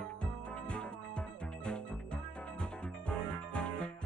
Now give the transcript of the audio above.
(no speech)